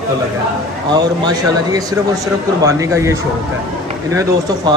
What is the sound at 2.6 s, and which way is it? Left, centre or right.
Speech, centre.